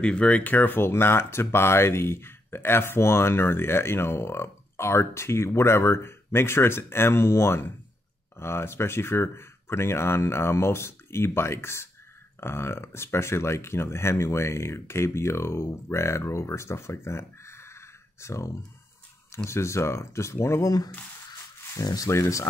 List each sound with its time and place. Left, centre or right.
0.0 s speech: centre; by 20.7 s left
21.8 s speech: left
22.1 s speech: left